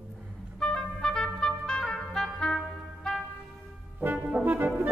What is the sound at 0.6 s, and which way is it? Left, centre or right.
Music, centre.